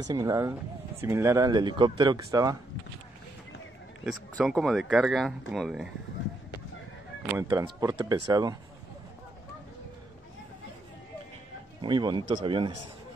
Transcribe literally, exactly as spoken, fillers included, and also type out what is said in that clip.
Similar, similar al helicóptero que estaba. Es, son como de carga, como de, como de transporte pesado. Muy bonitos aviones.